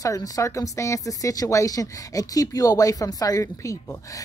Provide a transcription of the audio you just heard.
Certain circumstances, situation, and keep you away from certain people.